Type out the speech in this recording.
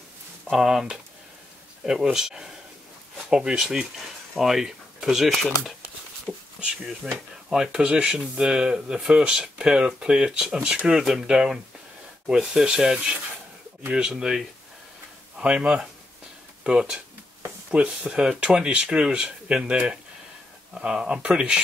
And it was obviously I positioned, excuse me, I positioned the first pair of plates and screwed them down with this edge using the Haimer, but with 20 screws in there, I'm pretty